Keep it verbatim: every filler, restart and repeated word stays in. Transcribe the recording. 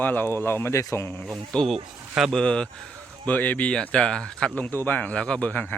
ว่าเราเราไม่ได้ส่งลงตู้ ถ้าเบอร์ เบอร์ เอ บี อ่ะจะคัดลงตู้บ้าง แล้วก็เบอร์ห่างๆ